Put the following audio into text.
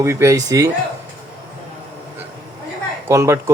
Movie পেয়েছি, convert.